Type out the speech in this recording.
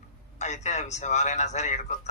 అయితే అవి శవాలైనా సరే ఏడుకొత్తాయి.